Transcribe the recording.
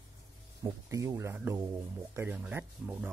Mục tiêu là đồ một cái đèn led màu đỏ.